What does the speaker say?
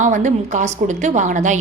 வந்து காசு கொடுத்து வாங்கினதா.